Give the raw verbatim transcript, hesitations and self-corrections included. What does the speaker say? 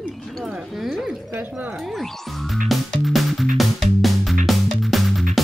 อร่อย อืม fresh มาก